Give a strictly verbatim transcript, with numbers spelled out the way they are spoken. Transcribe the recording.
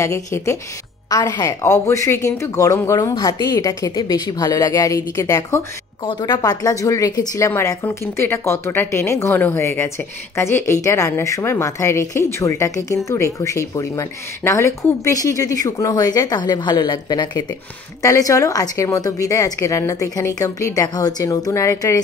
লাগে খেতে। আর হ্যাঁ, অবশ্যই কিন্তু গরম গরম ভাতেই এটা খেতে বেশি ভালো লাগে। আর এইদিকে দেখো কতটা পাতলা ঝোল রেখেছিলাম, আর এখন কিন্তু এটা কতটা টেনে ঘন হয়ে গেছে। কাজে এইটা রান্নার সময় মাথায় রেখেই ঝোলটাকে কিন্তু রেখো সেই পরিমাণ, না হলে খুব বেশি যদি শুকনো হয়ে যায় তাহলে ভালো লাগবে না খেতে। তাহলে চলো আজকের মতো বিদায়, আজকের রান্না তো এখানেই কমপ্লিট। দেখা হচ্ছে নতুন আরেকটা।